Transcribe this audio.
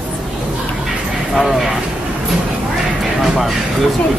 This is good.